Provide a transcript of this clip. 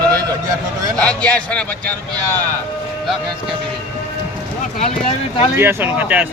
1150 રૂપિયા લખ એસકેબી. 1150.